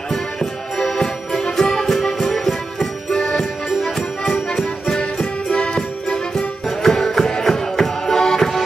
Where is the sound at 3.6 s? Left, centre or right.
Centre.